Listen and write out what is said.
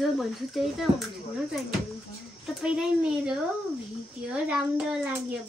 भन्छु त्यही त भन्छु नि। तपाईँलाई मेरो भिडियो राम्रो लाग्यो।